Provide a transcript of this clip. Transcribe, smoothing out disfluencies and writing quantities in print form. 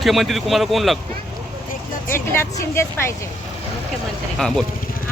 मुख्यमंत्री तुम्हाला कोण लागतो? एकनाथ शिंदेच पाहिजे मुख्यमंत्री. हां, बोल.